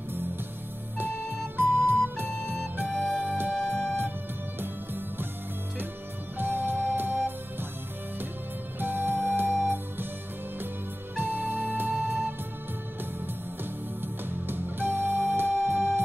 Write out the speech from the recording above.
1, 2, 1, 2.